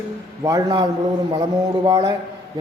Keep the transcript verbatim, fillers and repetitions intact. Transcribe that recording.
வாழ்நாள் முழுவதும் வளமோடு வாழ.